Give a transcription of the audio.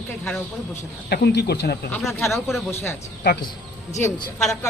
ঘেরাও করে বসে থাকি। এখন কি করছেন আপনারা? আমরা ঘেরাও করে বসে আছি। কাকে? জিএম ফারাক্কা।